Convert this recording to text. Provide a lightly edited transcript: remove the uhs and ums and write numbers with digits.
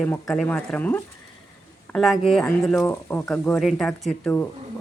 మొక్కలే మాత్రము. అలాగే అందులో ఒక గోరింటాకు చెట్టు.